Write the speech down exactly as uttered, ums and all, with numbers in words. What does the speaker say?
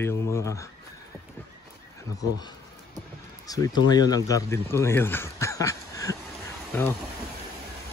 Yung mga ano ko. So ito ngayon ang garden ko ngayon. No.